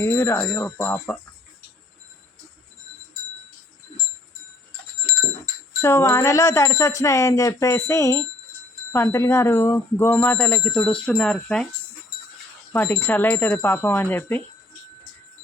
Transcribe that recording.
అయ్యో పాప. సో వానలో తడిసొచ్చినాయని చెప్పేసి పంతులు గారు గోమాతలకి తుడుస్తున్నారు ఫ్రెండ్స్. వాటికి చల్ల అవుతుంది పాపం అని చెప్పి.